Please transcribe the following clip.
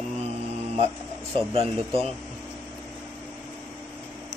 Sobrang lutong.